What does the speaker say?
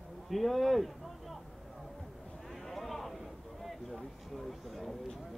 Sì, ehi!